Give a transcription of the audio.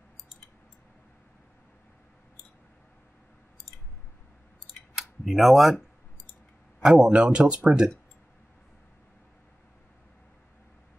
You know what? I won't know until it's printed.